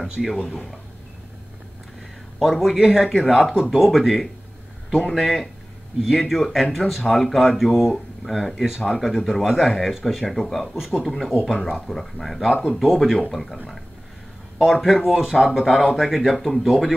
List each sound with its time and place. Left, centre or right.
0.2 s speech: centre
2.3 s speech: centre
14.6 s speech: centre